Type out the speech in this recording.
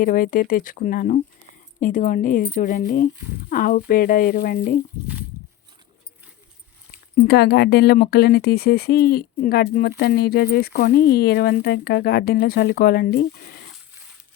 ఎరువైతే తెచ్చుకున్నాను. ఇదిగోండి, ఇది చూడండి, ఆవు పేడ ఎరువండి. ఇంకా గార్డెన్లో మొక్కలన్నీ తీసేసి గార్డెన్ మొత్తం నీట్గా చేసుకొని ఈ ఎరువంతా ఇంకా గార్డెన్లో చల్లుకోవాలండి.